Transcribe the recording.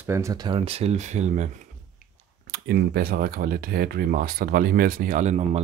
Spencer, Terence Hill Filme in besserer Qualität remastered, weil ich mir jetzt nicht alle nochmal